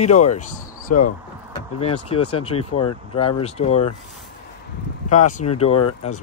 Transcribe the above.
Doors. So advanced keyless entry for driver's door, passenger door as